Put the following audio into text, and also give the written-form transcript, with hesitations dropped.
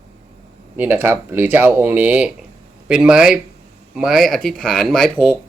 นี่นะครับ หรือจะเอาองค์นี้เป็นไม้อธิษฐานไม้โพ